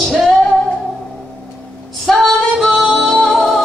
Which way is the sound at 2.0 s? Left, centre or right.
Centre.